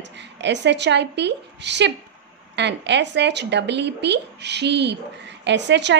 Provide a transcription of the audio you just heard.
SHIP, ship, and SHEEP, sheep. SHIP.